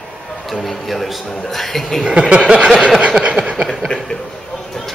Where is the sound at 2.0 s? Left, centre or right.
Right.